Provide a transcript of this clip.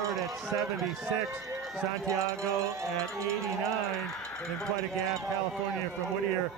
At 76, Santiago at 89, and quite a gap. California from Whittier.